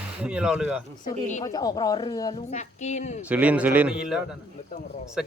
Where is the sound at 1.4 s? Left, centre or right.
Centre.